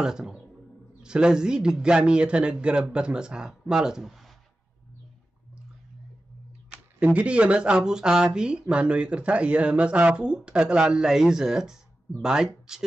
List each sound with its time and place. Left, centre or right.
0.0 s speech: centre
7.2 s speech: right